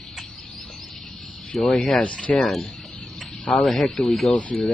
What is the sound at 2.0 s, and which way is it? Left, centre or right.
Speech, left.